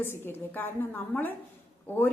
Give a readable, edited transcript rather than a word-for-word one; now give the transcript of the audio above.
വിശ്വസിക്കരുത്. കാരണം നമ്മൾ ഓരോ